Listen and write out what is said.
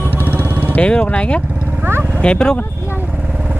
यहीं पे रोकना है क्या? हाँ? यहीं पे रोकना।